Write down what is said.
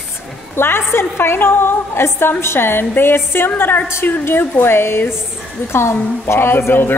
Last and final assumption, they assume that our two new boys, we call them Bob the Builder.